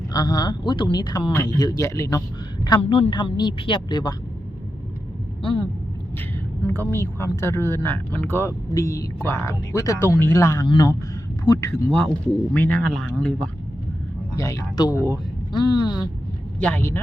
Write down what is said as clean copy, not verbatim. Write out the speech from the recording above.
อ่าฮะอุ้ยตรงนี้ทำใหม่เยอะแยะเลยเนาะทำนู่นทำนี่เพียบเลยวะ มันก็มีความเจริญอ่ะ มันก็ดีกว่าอุ้ยแต่ตรงนี้ล้างเนาะพูดถึงว่าโอ้โหไม่น่าล้างเลยวะ ใหญ่โต ใหญ่นะ